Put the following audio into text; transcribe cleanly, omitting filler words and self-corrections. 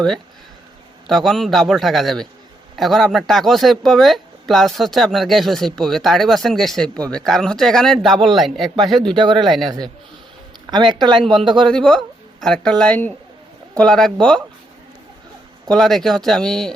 হবে, তখন ডাবল টাকা যাবে। এখন আপনার টাকাও সেভ পাবে, প্লাস হচ্ছে আপনার গ্যাসও সেভ পাবে, 30% গ্যাস সেভ পাবে। কারণ হচ্ছে এখানে ডাবল লাইন, এক পাশে দুইটা করে লাইন আছে। আমি একটা লাইন বন্ধ করে দিব আর একটা লাইন খোলা রাখবো। খোলা রেখে হচ্ছে আমি